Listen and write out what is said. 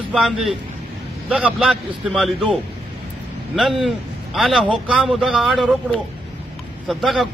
باندې دغه بلاک استعمالیدو. نن اعلی حکامو دغه آرډر وکړو چې دغه.